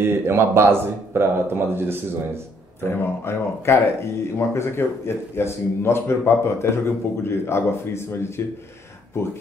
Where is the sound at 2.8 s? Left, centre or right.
Left.